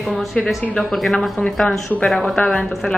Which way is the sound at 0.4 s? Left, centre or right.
Centre.